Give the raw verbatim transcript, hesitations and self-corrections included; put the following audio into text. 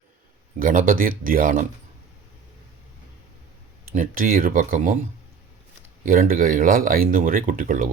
கணபதி தியானம். நெற்றி இரு பக்கமும் இரண்டு கைகளால் ஐந்து முறை குட்டிக்கொள்ளவும்.